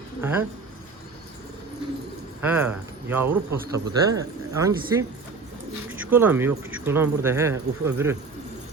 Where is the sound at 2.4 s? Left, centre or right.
Centre.